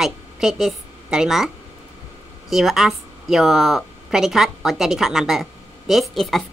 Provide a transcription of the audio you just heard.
I click this Terima, he will ask your credit card or debit card number. This is a